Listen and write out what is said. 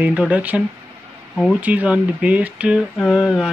Introduction, which is on the based.